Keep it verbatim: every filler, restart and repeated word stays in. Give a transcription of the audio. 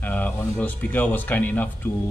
Uh, Honorable Speaker was kind enough to.